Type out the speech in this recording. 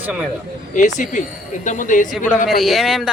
ACP, ఇంతకుముందు ACP. ఇప్పుడు మీరు ఏమేమి?